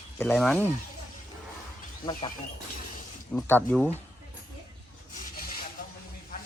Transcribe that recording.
เป็นไรมัน มันกัด มันกัดอยู่